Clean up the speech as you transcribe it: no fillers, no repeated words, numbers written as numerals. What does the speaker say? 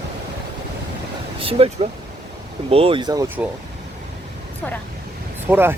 신발 주라? 뭐 이상한 거 주워. 소라. 소라.